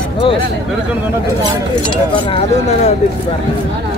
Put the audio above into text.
அதுவும் தானே வந்துருச்சு பாருங்க.